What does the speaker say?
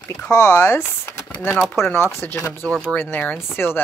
Because, and then I'll put an oxygen absorber in there and seal that.